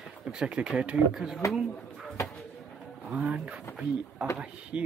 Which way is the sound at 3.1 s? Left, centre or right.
Centre.